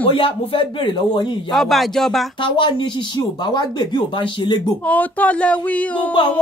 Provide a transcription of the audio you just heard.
Ó yá, mo fẹ́ béèrè lọ́wọ́ yín, ìyá wa. Ọba ìjọba. Táwa ní ṣíṣe ò bá wá gbè bí ò bá ń ṣe légbò. Òótọ́ lẹ wí o. Gbogbo àwọn.